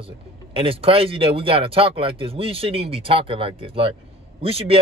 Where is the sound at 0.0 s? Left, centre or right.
Right.